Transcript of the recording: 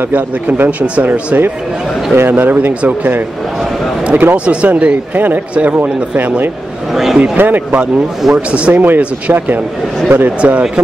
I've got to the convention center safe and that everything's okay. I could also send a panic to everyone in the family. The panic button works the same way as a check-in, but it comes